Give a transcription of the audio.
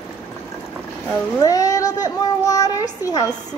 A little bit more water. See how